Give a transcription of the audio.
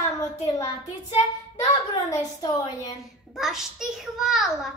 Samo ti latice dobro ne stoje. Baš ti hvala.